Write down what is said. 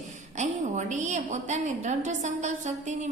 અહીં હોડીએ પોતાની દ્રઢ સંકલ્પ શક્તિની.